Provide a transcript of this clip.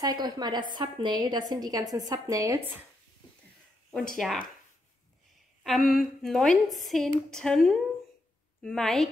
Zeige euch mal das Subnail. Das sind die ganzen Subnails. Und ja, am 19. Mai